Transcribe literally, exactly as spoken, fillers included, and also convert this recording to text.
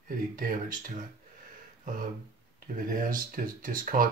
any damage to it. Um, if it is, just discon.